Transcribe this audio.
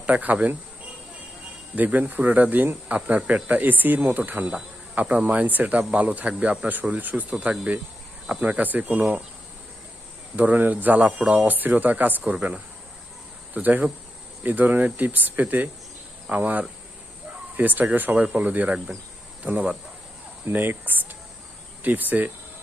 খাবেন, দেখবেন পুরোটা দিন আপনার পেটটা এসির মতো ঠান্ডা, আপনার mind set up ভালো থাকবে, আপনার শরীর সুস্থ থাকবে, আপনার কাছে কোনো ধরনের জ্বালা পোড়া অস্থিরতা কাজ করবে না। তো যাই হোক, এই ধরনের টিপস পেতে আমার পেজটাকে সবাই ফলো দিয়ে রাখবেন। ধন্যবাদ। নেক্সট টিপসে।